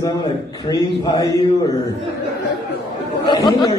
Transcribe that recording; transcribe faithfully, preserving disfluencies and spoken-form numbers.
I'm gonna cream pie you or.